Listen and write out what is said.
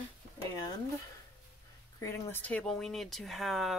And creating this table, we need to have